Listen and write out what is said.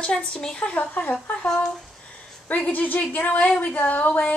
Chance to me, hi ho, hi ho, hi ho. Rig-a-jig-jig and away we go, away.